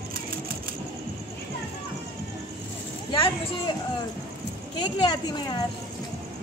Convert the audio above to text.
यार मुझे केक ले आती मैं यार।